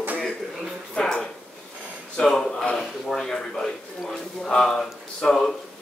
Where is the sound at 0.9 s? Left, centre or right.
Centre.